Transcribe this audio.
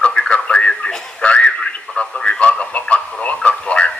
कमी करता येतील त्याही दृष्टिकोनातून विभाग आपला पाठपुरावा करतो आहे.